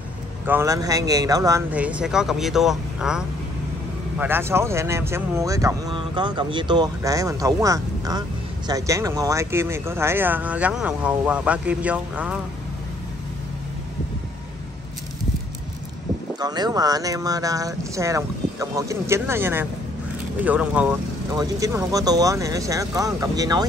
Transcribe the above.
Còn lên 2000 đổ lên thì sẽ có cọng dây tua. Đó. Và đa số thì anh em sẽ mua cái cọng có cọng dây tua để mình thủ ha. Đó. Xài chán đồng hồ hai kim thì có thể gắn đồng hồ ba kim vô. Đó. Còn nếu mà anh em ra xe đồng hồ 99 đó nha anh em, ví dụ đồng hồ 99 mà không có tua thì nó sẽ có cọng dây nối.